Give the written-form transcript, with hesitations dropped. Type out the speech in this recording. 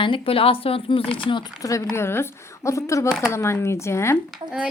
Böyle astronotumuzu içine oturtturabiliyoruz. Oturttur bakalım anneciğim.